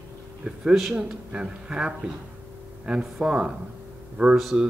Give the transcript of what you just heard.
Efficient and happy and fun versus